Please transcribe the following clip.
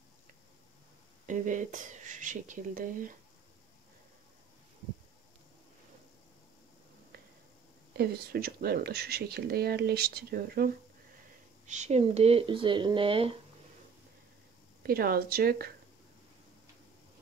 Evet, şu şekilde. Evet, sucuklarımı da şu şekilde yerleştiriyorum. Şimdi üzerine birazcık